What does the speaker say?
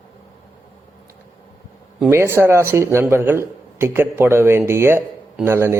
மேசராசி நண்பர்கள் டிக்கெட் போட வேண்டிய நல்ல.